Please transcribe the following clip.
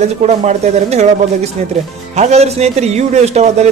ಕೂಡ ಮಾಡ್ತಾ ಇದ್ದಾರೆ ಅಂತ ಹೇಳಬಹುದಾಗಿ ಸ್ನೇಹಿತರೆ. ಹಾಗಾದ್ರೆ ಸ್ನೇಹಿತರೆ, ಈ ವಿಡಿಯೋ ಇಷ್ಟವಾದಲ್ಲಿ.